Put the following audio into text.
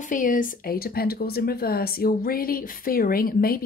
Fears, Eight of Pentacles in reverse. You're really fearing maybe